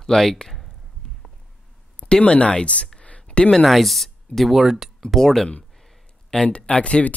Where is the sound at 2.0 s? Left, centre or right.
Left.